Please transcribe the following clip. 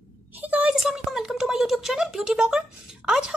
Hey guys, अस्सलाम वालेकुम, welcome to my YouTube channel beauty blogger. आज हम